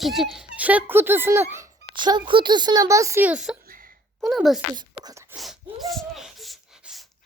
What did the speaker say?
Için çöp kutusuna basıyorsun. Buna basıyorsun. Bu kadar.